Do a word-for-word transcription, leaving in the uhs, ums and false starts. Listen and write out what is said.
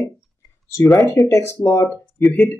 So you write your text plot, you hit